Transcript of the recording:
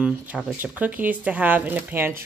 Chocolate chip cookies to have in the pantry.